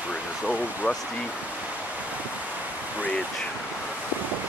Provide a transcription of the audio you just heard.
In this old rusty bridge.